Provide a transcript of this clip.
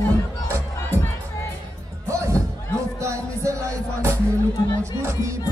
Hey, enough time is a life and fear. Look too much good people.